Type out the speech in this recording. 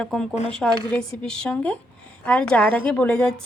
এরকম কোনো সহজ রেসিপির সঙ্গে। আর যার আগে বলে যাচ্ছি।